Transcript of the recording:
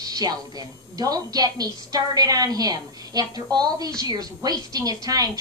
Sheldon. Don't get me started on him. After all these years wasting his time.